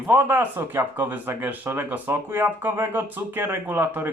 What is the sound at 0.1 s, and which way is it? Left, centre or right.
Speech, right.